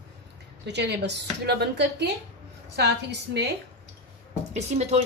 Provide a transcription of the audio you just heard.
तो चलिए बस चूल्हा बंद करके साथ ही इसी में थोड़ी।